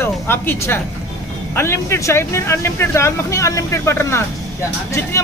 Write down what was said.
हो, आपकी इच्छा है। Unlimited shahi paneer, unlimited dal makhani, unlimited butter naan, जितनी।